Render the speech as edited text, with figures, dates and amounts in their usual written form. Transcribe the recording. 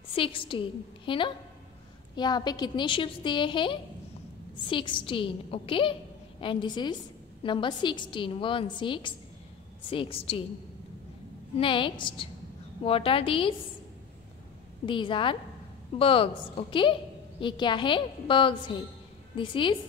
16, है ना? यहाँ पे कितने शिप्स दिए हैं? 16. Okay, and this is number 16, 1 6 16. Next, what are these? These are bugs. Okay, ये क्या है? बग्स है। This is